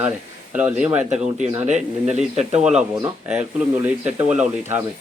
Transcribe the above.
တယ်အဲ့တော့လင်းမိုင်တကုံတင်ထားတဲ့နည်းနည်းလေးတက်ဝက်လောက်ပေါ့နော်။အဲခုလိုမျိုးလေးတက်ဝက်လောက်လေးထားမယ်။